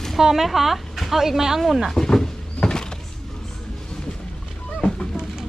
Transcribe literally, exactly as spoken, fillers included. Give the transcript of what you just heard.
พอไหมคะ เอาอีกไหมองุ่นอะ